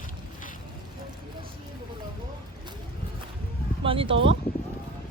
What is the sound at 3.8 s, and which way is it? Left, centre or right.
Speech, centre.